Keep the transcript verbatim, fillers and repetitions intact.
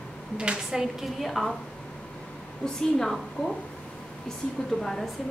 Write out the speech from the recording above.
Back side के लिए आप उसी नाप को इसी को दोबारा से।